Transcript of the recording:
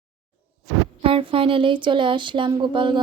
আর finally চলে আসলাম গোপালগঞ্জ।